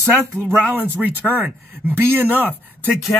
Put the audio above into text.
Seth Rollins' return be enough to